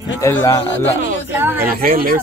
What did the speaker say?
El gel es.